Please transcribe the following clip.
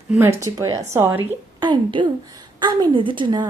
మర్చిపోయా, సారీ అంటూ ఆమె నుదుటిన.